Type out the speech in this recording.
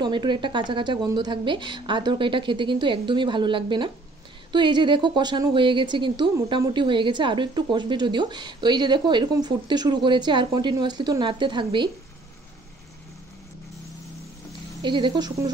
টমেটোর একটা কাঁচা কাঁচা গন্ধ থাকবে আর তরকারিটা খেতে কিন্তু একদমই ভালো লাগবে না। তো এই যে দেখো কষানো হয়ে গেছে, কিন্তু মোটামুটি হয়ে গেছে, আরও একটু কষবে যদিও। তো এই যে দেখো এরকম ফুটতে শুরু করেছে আর কন্টিনিউয়াসলি তো নাড়তে থাকবেই। এই যে দেখো শুকনো।